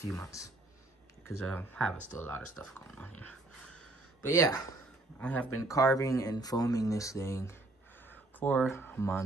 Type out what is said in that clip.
Few months, because I have still a lot of stuff going on here. But yeah, I have been carving and foaming this thing for months.